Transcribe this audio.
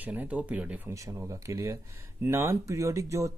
है तो वो पीरियोडिक फंक्शन होगा। Clear. Non periodic जो होते